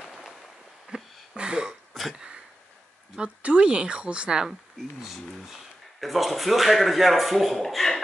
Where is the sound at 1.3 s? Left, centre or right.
Centre.